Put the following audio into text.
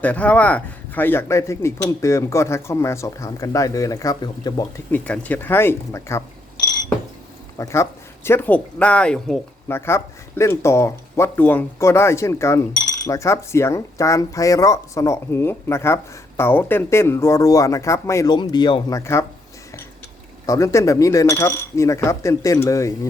แต่ถ้าว่าใครอยากได้เทคนิคเพิ่มเติมก็ทักเข้ามาสอบถามกันได้เลยนะครับเดี๋ยวผมจะบอกเทคนิคการเช็ดให้นะครับ เช็ด 6 ได้ 6 นะครับ เล่นต่อวัดดวงก็ได้เช่นกันนะครับ เสียงจานไพเราะสนอหูนะครับ เต๋าเต้นเต้นรัวๆนะครับ ไม่ล้มเดียวนะครับ เต๋าเต้นเต้นแบบนี้เลยนะครับ นี่นะครับ เต้นเต้นเลยนี่